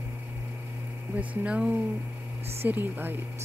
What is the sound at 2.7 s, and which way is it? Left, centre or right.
Speech, right.